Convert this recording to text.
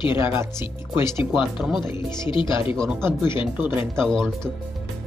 Ragazzi, questi quattro modelli si ricaricano a 230 volt.